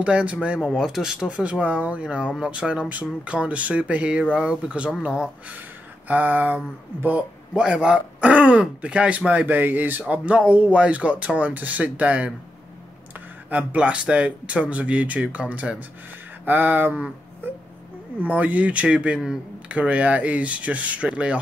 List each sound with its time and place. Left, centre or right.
0.0 s speech: centre
0.6 s speech: centre
13.5 s speech: centre
16.4 s a sound: right
18.2 s speech: centre